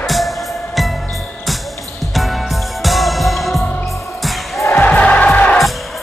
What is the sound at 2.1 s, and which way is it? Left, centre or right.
Music, centre.